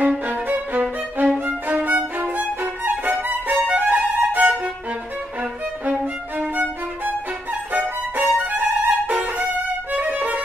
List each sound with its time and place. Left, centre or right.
0.3 s music: right
1.4 s violin: right
3.8 s music: right
7.7 s music: right
9.9 s violin: right